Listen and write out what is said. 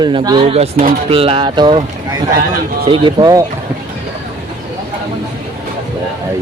Naghugas ng plato. Sige po. So,